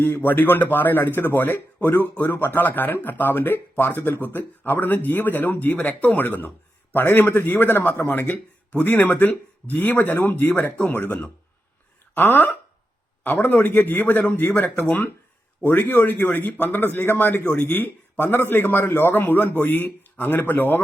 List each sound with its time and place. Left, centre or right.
0.0 s speech: left